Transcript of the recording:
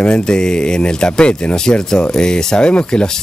En el tapete, ¿no es cierto? Sabemos que los